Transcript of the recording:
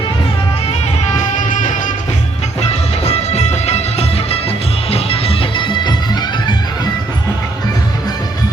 (no speech)